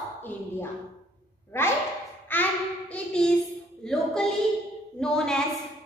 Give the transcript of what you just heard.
India, right? And it is locally known as